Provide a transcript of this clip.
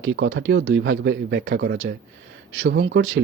কথাটিও দুই ভাগে ব্যাখ্যা করা যায়। শুভঙ্কর ছিল।